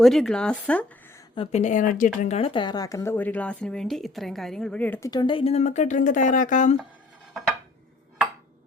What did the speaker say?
ഒരു ഗ്ലാസ് പിന്നെ എനർജി ഡ്രിങ്കാണ് തയ്യാറാക്കുന്നത്. ഒരു ഗ്ലാസ്സിന് വേണ്ടി ഇത്രയും കാര്യങ്ങൾ ഇവിടെ എടുത്തിട്ടുണ്ട്. ഇനി നമുക്ക് ഡ്രിങ്ക് തയ്യാറാക്കാം.